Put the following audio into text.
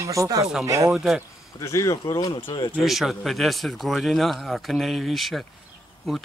Koliko sam ovdje? Preživio koronu čovječe. Više od 50 godina, ako ne i više. U